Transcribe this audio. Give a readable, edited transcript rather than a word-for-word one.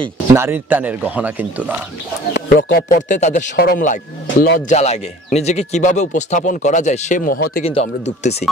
নারীর টানের গহনা কিন্তু না। রকব পড়তে তাদের শরম লাগে, লজ্জা লাগে, নিজেকে কিভাবে উপস্থাপন করা যায় সে মোহতে কিন্তু আমরা ডুবতেছি।